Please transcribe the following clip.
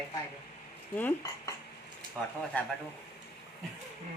ไฟดู หืม ถอดโทรศัพท์มาดู